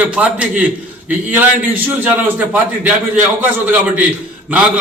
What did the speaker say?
పార్టీకి ఇలాంటి ఇష్యూలు చాలా వస్తే పార్టీ డ్యామేజ్ అయ్యే అవకాశం ఉంది. కాబట్టి నాకు.